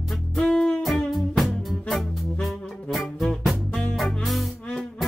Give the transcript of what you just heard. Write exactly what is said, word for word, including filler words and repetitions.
(no speech)